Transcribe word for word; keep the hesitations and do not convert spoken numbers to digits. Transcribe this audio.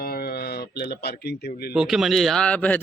आपल्याला पार्किंग ठेवलेली. ओके, म्हणजे या.